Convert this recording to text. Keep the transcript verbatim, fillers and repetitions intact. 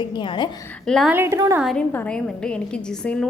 ാണ്. ലാലേട്ടനോട് ആര്യം പറയുന്നുണ്ട്, എനിക്ക് ജിസേലിനോട്.